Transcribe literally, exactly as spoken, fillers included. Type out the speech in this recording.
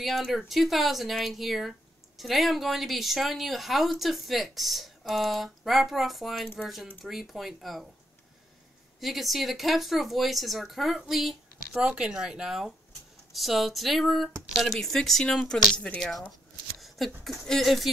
Beyonder two thousand nine here. Today I'm going to be showing you how to fix uh, Rapper Offline version three point oh. As you can see, the Cepstral voices are currently broken right now. So today we're going to be fixing them for this video. The, if you